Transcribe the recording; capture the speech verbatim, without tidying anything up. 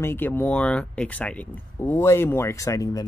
Make it more exciting. Way more exciting than